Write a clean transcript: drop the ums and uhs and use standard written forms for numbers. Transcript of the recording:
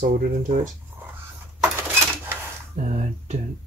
Soldered into it. I don't.